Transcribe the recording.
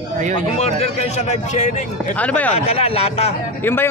Ayun. Pag umorder kayo sa live sharing, ito Ano ba yun? Padadala, lata. Yung ba yung